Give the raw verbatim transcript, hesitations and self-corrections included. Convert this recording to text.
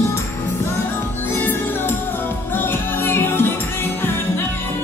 You're the only thing I know.